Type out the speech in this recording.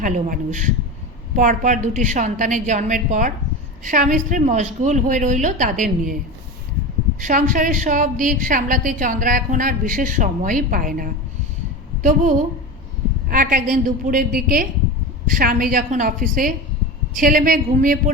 ভালো মানুষ। পরপর দুটি সন্তানের জন্মের পর স্বামী স্ত্রী মশগুল হয়ে রইল তাদের নিয়ে। সংসারের সব দিক সামলাতে চন্দ্রা এখন আর বিশেষ সময়ই পায় না। তবু এক একদিন দুপুরের দিকে স্বামী যখন অফিসে, ছেলে মেয়ে ঘুমিয়ে পড়ে।